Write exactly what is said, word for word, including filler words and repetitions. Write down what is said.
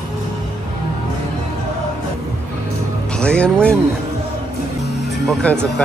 Play and win. All kinds of